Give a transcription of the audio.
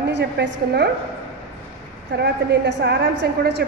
అన్నీ చెప్పేసుకున్నాం. తర్వాత నిన్న సారాంశం కూడా.